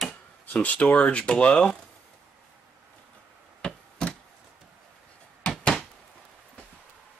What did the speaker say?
Some storage below.